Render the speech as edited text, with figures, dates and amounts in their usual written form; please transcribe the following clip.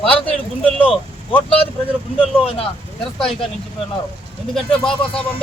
భారతీయుడి గుండెల్లో, కోట్లాది ప్రజల గుండెల్లో ఆయన చిరస్థాయిగా నిలిచిపోయినారు. ఎందుకంటే బాబాసాహెబ్.